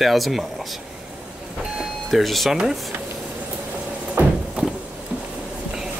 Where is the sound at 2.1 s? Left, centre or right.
Centre.